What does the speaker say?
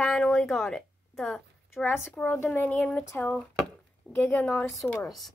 Finally got it. The Jurassic World Dominion Mattel Giganotosaurus.